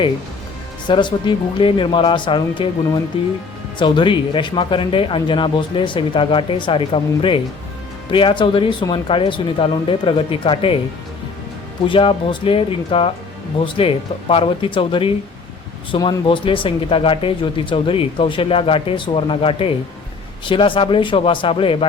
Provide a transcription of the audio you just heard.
Saraswati Ghugale, Nirmala Salunke, Gunwanti Chaudhari, Reshma Karande, Anjana Bhosale, Savita Gate, Sarika Mumbre, Priya Chaudhari, Suman Kale, Sunita Londhe, Pragati Kate, Pooja Bhosale, Rinka Bhosale, Parvati Chaudhari, Suman Bhosale, Sangeeta Gate, Jyoti Chaudhari, Kaushalya Gate, Suvarna Gate, Sheela Sable, Shobha Sable.